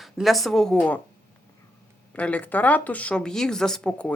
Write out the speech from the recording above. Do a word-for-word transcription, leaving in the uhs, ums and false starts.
Для свого електорату, щоб їх заспокоїти.